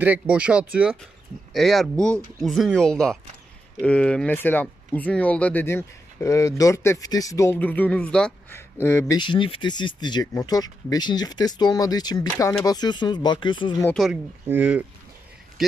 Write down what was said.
Direkt boşa atıyor. Eğer bu uzun yolda mesela uzun yolda dediğim 4'te vitesi doldurduğunuzda 5. vitesi isteyecek motor. 5. viteste olmadığı için bir tane basıyorsunuz, bakıyorsunuz motor.